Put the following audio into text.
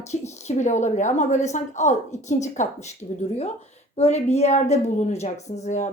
İki bile olabilir ama böyle sanki al ikinci katmış gibi duruyor. Böyle bir yerde bulunacaksınız veya.